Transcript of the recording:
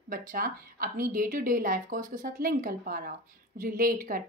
बच्चा अपनी day to day life को उसके साथ लिंक कर पा रहा हो, रिलेट कर।